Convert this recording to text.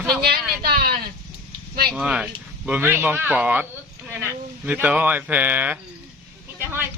มันยังในตาน่ะ ไม่ ว้าย บ่มีหม่องปอด นั่นน่ะ มีแต่ฮอยแผล มีแต่ฮอยแ